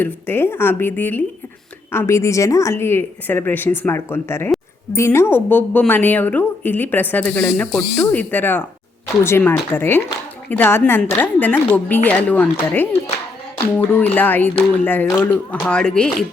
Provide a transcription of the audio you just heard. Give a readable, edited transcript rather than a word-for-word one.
ಇರುತ್ತೆ. ಆ ಬೀದಿಲಿ ಆ ಬೀದಿ ಜನ ಅಲ್ಲಿ ಸೆಲೆಬ್ರೇಷನ್ಸ್ ಮಾಡ್ಕೊತಾರೆ. ದಿನ ಒಬ್ಬೊಬ್ಬ ಮನೆಯವರು ಇಲ್ಲಿ ಪ್ರಸಾದಗಳನ್ನು ಕೊಟ್ಟು ಈ ಥರ ಪೂಜೆ ಮಾಡ್ತಾರೆ. ಇದಾದ ನಂತರ ಇದನ್ನು ಗೊಬ್ಬಿಯಾಲು ಅಂತಾರೆ. 3 ಇಲ್ಲ 5 ಇಲ್ಲ 7 ಹಾಡಿಗೆ.